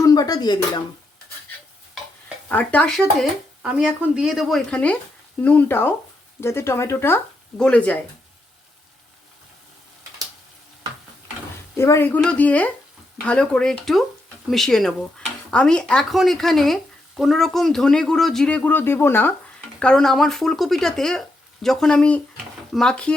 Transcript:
বাটা দিয়ে দিলাম। আর তার সাথে আমি এখন দিয়ে দেবো এখানে নুনটাও, যাতে টমেটোটা গলে যায়। এবার এগুলো দিয়ে ভালো করে একটু মিশিয়ে নেব। আমি এখন এখানে কোনো রকম ধনে গুঁড়ো, জিরে গুঁড়ো দেবো না, কারণ আমার ফুলকপিটাতে যখন আমি মাখিয়ে